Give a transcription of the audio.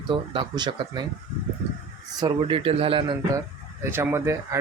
तो दाखवू शकत नाही. सर्व डिटेल झाल्यानंतर याच्यामध्ये.